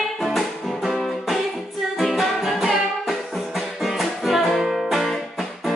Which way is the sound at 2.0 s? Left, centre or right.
Centre.